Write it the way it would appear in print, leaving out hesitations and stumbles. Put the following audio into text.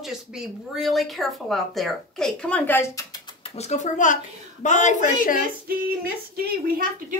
Just be really careful out there. Okay, come on, guys. Let's go for a walk. Bye, Fresha. Wait, Miss D, we have to do